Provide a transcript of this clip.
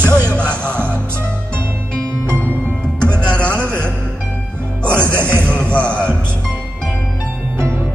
Show you my heart, but not all of it, only the hateful part.